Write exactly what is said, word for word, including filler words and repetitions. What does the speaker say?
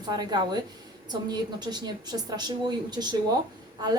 Dwa regały, co mnie jednocześnie przestraszyło i ucieszyło, ale